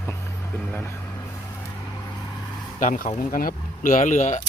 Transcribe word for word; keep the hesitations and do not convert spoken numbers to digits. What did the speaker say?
ขึ้นแล้วนะ ดันเขาเหมือนกันครับ เหลือเหลือ